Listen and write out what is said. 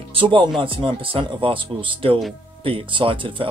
So while 99% of us will still be excited for